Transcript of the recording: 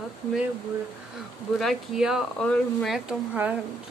में बुरा किया और मैं तुम्हारा।